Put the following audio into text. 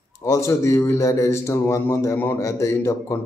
Also, they will add additional 1 month amount at the end of contract.